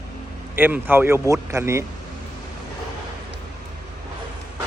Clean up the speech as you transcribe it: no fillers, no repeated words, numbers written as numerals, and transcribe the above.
เอ็มเทาเอลบูทคันนี้